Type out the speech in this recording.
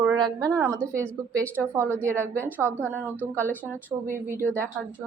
করে রাখবেন আর আমাদের ফেসবুক পেজটাও ফলো দিয়ে রাখবেন সব ধরনের নতুন কালেকশনের ছবি, ভিডিও দেখার জন্য।